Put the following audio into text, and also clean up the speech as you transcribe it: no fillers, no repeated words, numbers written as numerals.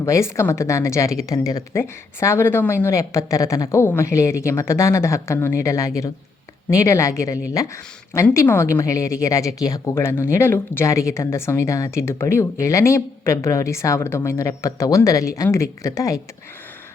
ವಯಸ್ಕ ಮತದಾನ ಜಾರಿಗೆ ತಂದಿರುತ್ತದೆ. 1970ರ ತನಕವೂ ಮಹಿಳೆಯರಿಗೆ ಮತದಾನದ ಹಕ್ಕನ್ನು ನೀಡಲಾಗಿರಲಿಲ್ಲ. ಅಂತಿಮವಾಗಿ ಮಹಿಳೆಯರಿಗೆ ರಾಜಕೀಯ ಹಕ್ಕುಗಳನ್ನು ನೀಡಲು ಜಾರಿಗೆ ತಂದ ಸಂವಿಧಾನ ತಿದ್ದುಪಡಿಯು 7ನೇ ಫೆಬ್ರವರಿ 1971ರಲ್ಲಿ ಅಂಗೀಕೃತ ಆಯಿತು.